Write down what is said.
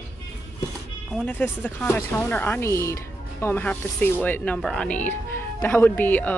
I wonder if this is the kind of toner I need. Oh, I'm gonna have to see what number I need. That would be